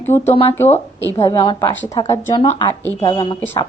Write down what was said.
তোমাকেও এইভাবে আমার পাশে থাকার জন্য আর এইভাবে আমাকে।